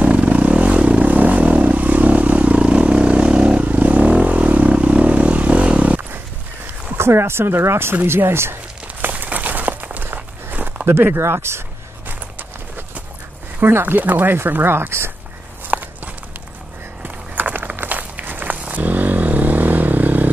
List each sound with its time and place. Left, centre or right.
0.0 s vehicle: right
7.0 s speech: right
9.0 s a sound: right
10.0 s walk: right
11.1 s speech: right
13.8 s speech: right
15.7 s walk: right
17.0 s walk: right